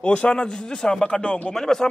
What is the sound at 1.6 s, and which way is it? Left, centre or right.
Speech, centre.